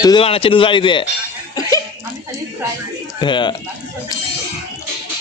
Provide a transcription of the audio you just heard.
তুই তো বানাচ্ছিস বাড়িতে। হ্যাঁ।